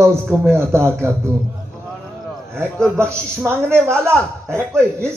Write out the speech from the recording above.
उसको मैं अता कर दूं। है कोई बख्शिश मांगने वाला? है कोई?